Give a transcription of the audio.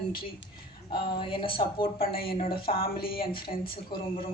நன்றி. என்னை சப்போர்ட் பண்ண என்னோடய ஃபேமிலி அண்ட் ஃப்ரெண்ட்ஸுக்கும் ரொம்ப ரொம்ப.